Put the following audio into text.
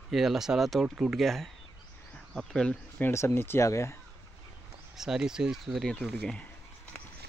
ये वाला सारा तोड़ टूट गया है और पेड़ सब नीचे आ गया है, सारी सुतरियाँ टूट गई हैं।